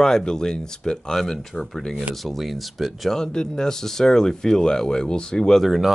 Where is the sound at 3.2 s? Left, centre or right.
Centre.